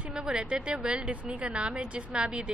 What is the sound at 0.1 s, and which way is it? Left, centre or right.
Speech, centre.